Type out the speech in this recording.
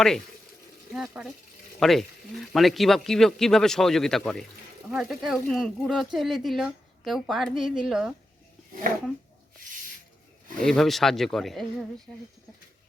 করে? হ্যাঁ, করে। করে মানে কিভাবে সহযোগিতা করে? হয়তো কেউ গুঁড়ো চেলে দিল, কেউ পাড় দিয়ে দিল, এরকম। এইভাবে সাহায্য করে। এইভাবে সাহায্য করে।